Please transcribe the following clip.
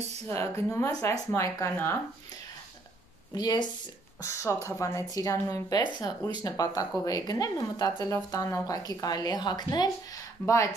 Գնումս այս մայկան ա։ Ես շատ հավանեցի իրան նույնպես, ուրիշ նպատակով էի գնել ու մտածելով տանը ուղղակի կարելի է հագնել, բայց